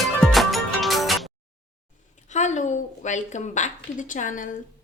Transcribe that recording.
Hello, welcome back to the channel.